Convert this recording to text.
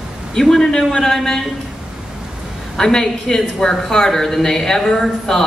You want to know what I make? I make kids work harder than they ever thought.